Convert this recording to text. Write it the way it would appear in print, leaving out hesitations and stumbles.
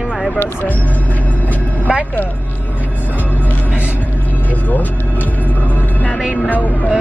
My eyebrows done. Back up. Let's go. Now they know.